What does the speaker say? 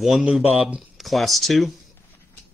One Lubob Class 2.